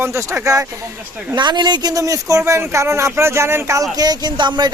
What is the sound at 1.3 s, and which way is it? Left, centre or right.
Speech, right.